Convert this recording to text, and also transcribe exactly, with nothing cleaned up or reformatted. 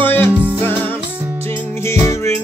Yes, I'm sitting here in.